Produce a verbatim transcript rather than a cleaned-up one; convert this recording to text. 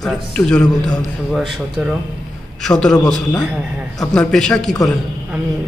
একটু জোরে বলতে হবে। বয়স সতেরো। সতেরো বছর না? হ্যাঁ হ্যাঁ। আপনার পেশা কি করেন? আমি।